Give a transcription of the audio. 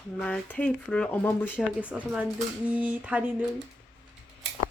정말 테이프를 어마무시하게 써서 만든 이 다리는.